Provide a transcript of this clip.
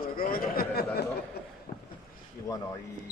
Y bueno, y.